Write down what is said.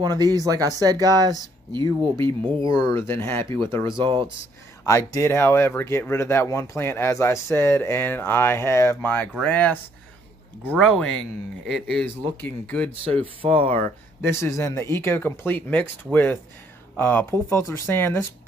One of these, like I said, guys, you will be more than happy with the results. I did, however, get rid of that one plant, as I said, and I have my grass growing. It is looking good so far. This is in the EcoComplete mixed with pool filter sand. This